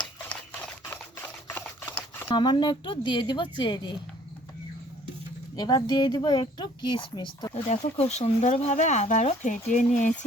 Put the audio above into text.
সামান্য একটু দিয়ে দিব চেরি। এবার দিয়ে দিব একটু কিশমিশ। তো দেখো খুব সুন্দরভাবে আবারও ফেটিয়ে নিয়েছি।